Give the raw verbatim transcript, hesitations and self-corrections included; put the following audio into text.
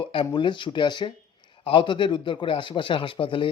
Ambulance ছুটে আসে। আহতদের উদ্ধার করে আশেপাশের হাসপাতালে।